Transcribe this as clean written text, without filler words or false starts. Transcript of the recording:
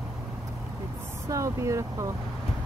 It's so beautiful.